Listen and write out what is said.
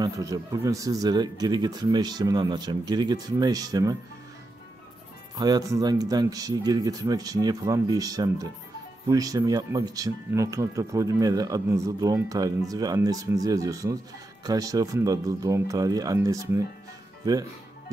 Hoca. Bugün sizlere geri getirme işlemini anlatacağım. Geri getirme işlemi hayatınızdan giden kişiyi geri getirmek için yapılan bir işlemdir. Bu işlemi yapmak için nokta nokta koyduğum yere adınızı, doğum tarihinizi ve anne isminizi yazıyorsunuz. Karşı tarafın da adı, doğum tarihi, anne ismini ve